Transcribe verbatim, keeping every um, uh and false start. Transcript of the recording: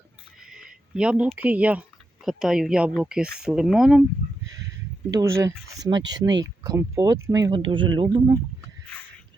Яблуки. Я катаю яблуки з лимоном. Дуже смачний компот, ми його дуже любимо.